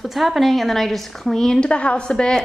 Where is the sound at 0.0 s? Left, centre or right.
Centre.